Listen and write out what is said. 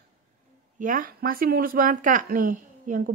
Ya, masih mulus banget Kak nih. Yang ku